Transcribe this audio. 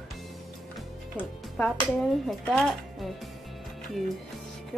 You can pop it in like that, and you screw.